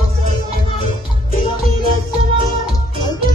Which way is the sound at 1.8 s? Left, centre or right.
Right.